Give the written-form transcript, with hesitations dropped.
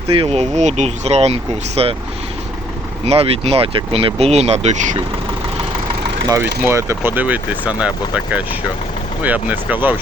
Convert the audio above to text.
Тило, воду зранку, все. Навіть натяку не було на дощу. Навіть можете подивитися, небо таке, що, ну, я б не сказав,